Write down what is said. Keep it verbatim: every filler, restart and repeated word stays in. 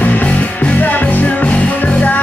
Good vibrations will never die.